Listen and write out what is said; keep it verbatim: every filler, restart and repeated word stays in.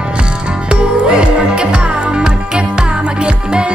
Ma che va, ma che va, ma che.